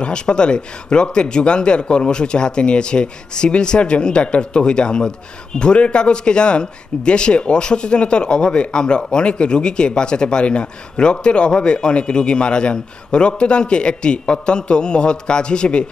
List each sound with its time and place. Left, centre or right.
0.0 s speech: left